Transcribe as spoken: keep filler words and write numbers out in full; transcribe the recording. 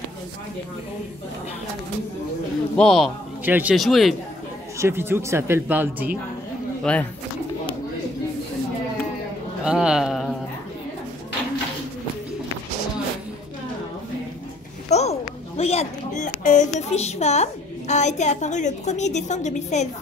Bon, j'ai j'ai joué un jeu vidéo qui s'appelle Baldi. Ouais. Ah. Oh, regarde, euh, The Fish Farm a été apparu le premier décembre deux mille seize.